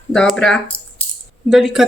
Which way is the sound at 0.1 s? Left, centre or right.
Centre.